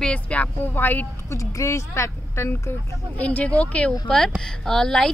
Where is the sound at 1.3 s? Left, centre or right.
Left.